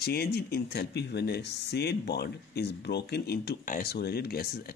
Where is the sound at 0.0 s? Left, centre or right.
Left.